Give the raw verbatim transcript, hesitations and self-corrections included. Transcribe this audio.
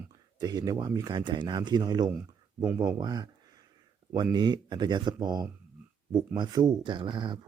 จะเห็นได้ว่ามีการจ่ายน้ำที่น้อยลง บ่งบอกว่า วันนี้อันตยาสปอร์ บุกมาสู้จากล่า